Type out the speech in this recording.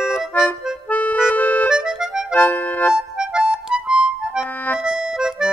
(no speech)